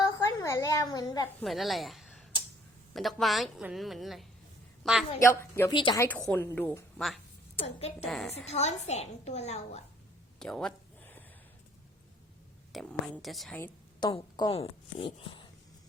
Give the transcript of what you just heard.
โคตรเหมือนเลยอะเหมือนแบบ เหมือนอะไรอ่ะ เหมือนดอกไม้เหมือนอะไร มาเดี๋ยวพี่จะให้ทุกคนดูมา เหมือนกระจกสะท้อนแสงตัวเราอะ เดี๋ยวว่า แต่มันจะใช้ต้องกล้องนี้